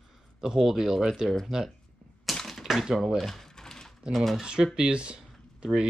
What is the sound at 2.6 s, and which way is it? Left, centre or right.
Speech, centre.